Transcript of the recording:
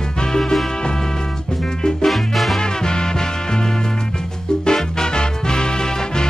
(no speech)